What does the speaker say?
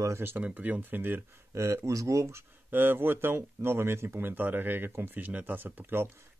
Guarda-redes também podiam defender os golos. Vou então novamente implementar a regra como fiz na Taça de Portugal.